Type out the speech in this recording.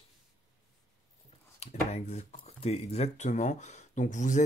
Eh ben, écoutez, exactement. Donc vous